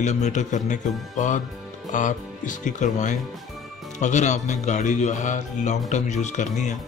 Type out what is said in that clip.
Kilometre करने के बाद आप इसकी करवाएं, अगर आपने गाड़ी जो है long term use करनी है।